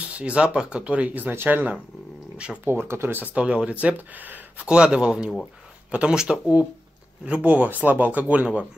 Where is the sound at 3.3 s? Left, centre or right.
Centre.